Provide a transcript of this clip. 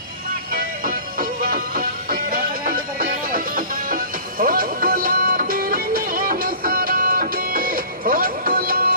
यहाँ तक एंड कर देना भाई।